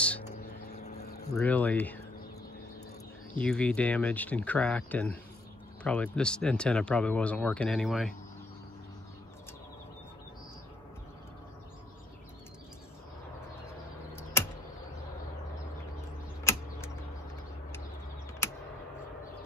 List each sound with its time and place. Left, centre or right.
0.7 s vehicle: left
1.3 s speech: centre
3.3 s speech: centre
16.5 s a sound: centre